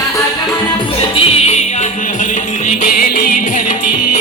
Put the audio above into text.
आगमनापुरती आज हरषून गेली धरती.